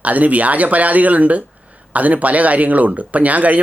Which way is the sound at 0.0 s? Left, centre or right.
Right.